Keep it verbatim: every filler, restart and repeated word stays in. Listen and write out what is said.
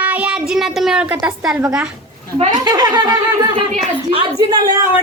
या आजींना तुम्ही ओळखत असताल बघा. आजींना लय आवड.